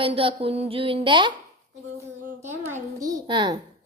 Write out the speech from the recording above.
എന്തുവാ കുഞ്ചുവിന്റെ? കുഞ്ചുവിന്റെ വണ്ടി. ആ.